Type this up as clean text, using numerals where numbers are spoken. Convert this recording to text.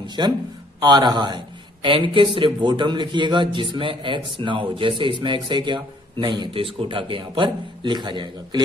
Function आ रहा है। n के सिर्फ वो टर्म लिखिएगा जिसमें x ना हो, जैसे इसमें x है क्या, नहीं है, तो इसको उठा के यहां पर लिखा जाएगा। क्लियर।